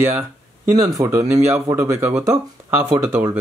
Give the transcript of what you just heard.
ಇನ್ನೊಂದು ಫೋಟೋ, ನಿಮ್ಗೆ ಯಾವ ಫೋಟೋ ಬೇಕಾಗುತ್ತೋ ಆ ಫೋಟೋ ತೊಗೊಳ್ಬೇಕು.